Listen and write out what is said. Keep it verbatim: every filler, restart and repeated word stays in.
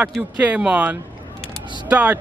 You came on, start.